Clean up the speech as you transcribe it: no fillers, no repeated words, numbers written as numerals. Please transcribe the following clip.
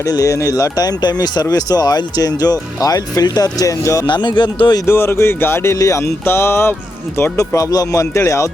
ಗಾಡೀಲಿ ಏನೂ ಇಲ್ಲ. ಟೈಮ್ ಟೈಮಿಗೆ service, oil change, oil filter change. ನನಗಂತೂ ಇದುವರೆಗೂ ಈ ಗಾಡೀಲಿ ಅಂಥ ದೊಡ್ಡ ಪ್ರಾಬ್ಲಮ್ ಅಂತೇಳಿ ಯಾವ್ದು.